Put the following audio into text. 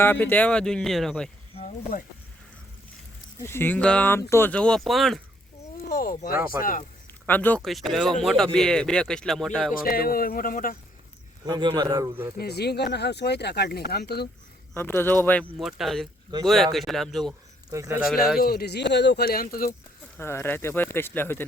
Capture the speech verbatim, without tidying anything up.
આપી તો એવા દુનિયાના ભાઈ. હા ઓ ભાઈ. ઝીંગા આમ તો જવો પણ. ઓ ભાઈ સાહેબ. આમ જો કસલા એવા મોટા, બે બે કસલા મોટા એવા આમ જુઓ. મોટા મોટા. ને ઝીંગાના હાવ સોયત્રા કાઢ નાખ આમ તો જો. આમ તો જુઓ ભાઈ, મોટા બોય કસલા આમ જુઓ. કસલા જો, ઝીંગા જો ખાલી આમ તો જો. હા, રાતે ભાઈ કસલા હોય તો.